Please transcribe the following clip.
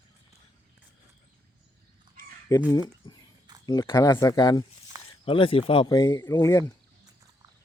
เป็น ข้าราชการ เขาเลยสิฟ้าวไปโรงเรียน